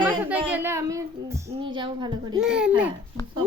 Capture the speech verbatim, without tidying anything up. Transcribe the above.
আমার সাথে গেলে আমি নিয়ে যাবো ভালো করে। হ্যাঁ।